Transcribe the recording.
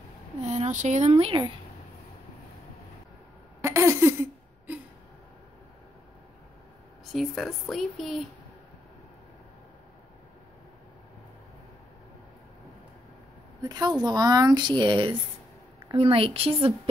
And I'll show you them later. She's so sleepy. Look how long she is. I mean, like, she's a